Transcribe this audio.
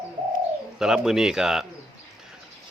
สำหรับมื้อนี้ก็